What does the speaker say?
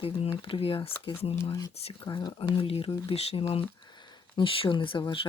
Прив'язки знімаю, відсікаю, анулірую. Більше вам ніщо не заважає.